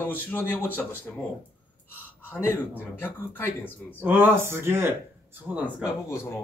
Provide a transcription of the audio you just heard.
後ろに落ちたとしても、跳ねるっていうのは逆回転するんですよ。うわ、すげえ。そうなんですか。僕その。